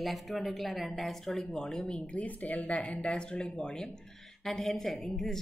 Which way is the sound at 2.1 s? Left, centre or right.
Left.